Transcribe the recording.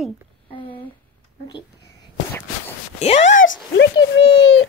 Okay. Yes, look at me.